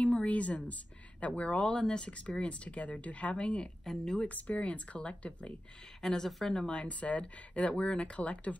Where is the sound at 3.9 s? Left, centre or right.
Centre.